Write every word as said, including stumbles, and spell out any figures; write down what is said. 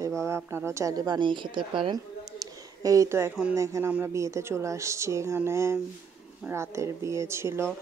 এভাবে আপনারাও চাইলে বানিয়ে খেতে পারেন। এই তো এখন দেখেন আমরা বিয়েতে চলে আসছি। এখানে রাতের বিয়ে ছিল।